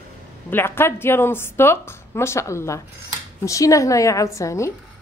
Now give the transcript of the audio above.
بالعقاد ديالو نص طوق ما شاء الله. مشينا هنايا عاوتاني.